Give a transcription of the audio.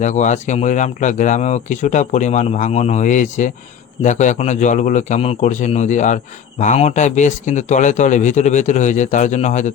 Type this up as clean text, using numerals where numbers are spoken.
দেখো আজকে মনিরামটোলা গ্রামেও কিছুটা পরিমাণ ভাঙন হয়েছে। দেখো এখনও জলগুলো কেমন করছে নদী, আর ভাঙনটা বেশ কিন্তু তলে তলে ভিতরে ভিতরে হয়েছে, তার জন্য হয়তো।